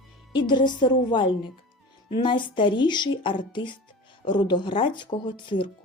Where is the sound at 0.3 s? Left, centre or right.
Centre.